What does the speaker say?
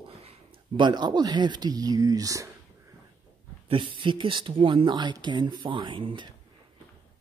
But I will have to use the thickest one I can find.